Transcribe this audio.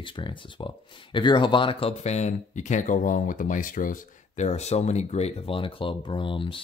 Experience as well. If you're a Havana Club fan, you can't go wrong with the Maestros. There are so many great Havana Club rums.